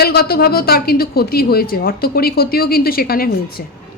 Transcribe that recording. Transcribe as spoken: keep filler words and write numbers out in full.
গতভাবেও তার কিন্তু ক্ষতি হয়েছে, অর্থকরী ক্ষতিও কিন্তু সেখানে হয়েছে।